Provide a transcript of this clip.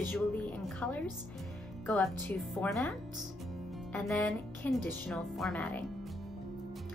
Visually in colors, go up to Format and then Conditional Formatting.